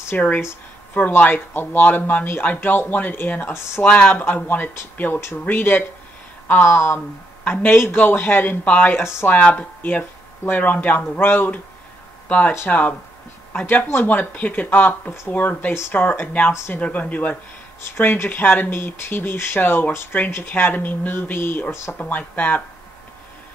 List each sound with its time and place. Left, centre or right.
0.1 s speech: left
3.8 s speech: left
4.1 s speech: left
9.4 s speech: left